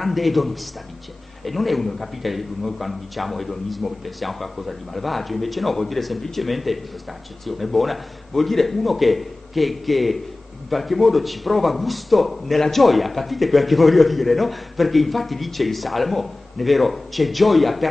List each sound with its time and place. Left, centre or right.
0.0 s speech: centre